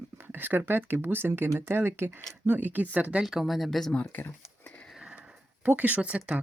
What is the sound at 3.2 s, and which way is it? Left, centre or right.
Speech, centre.